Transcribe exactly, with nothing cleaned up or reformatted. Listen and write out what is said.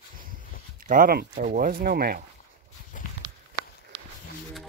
Got him. There was no mail.